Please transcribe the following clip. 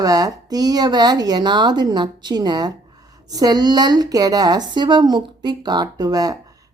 தீயவர் எனாது நச்சினர் செல்லல் கெட சிவமுக்தி காட்டுவ.